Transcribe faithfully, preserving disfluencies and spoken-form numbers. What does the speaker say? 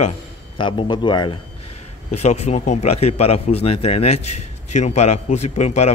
Ó, tá a bomba do ar lá. O pessoal costuma comprar aquele parafuso na internet, tira um parafuso e põe um parafuso.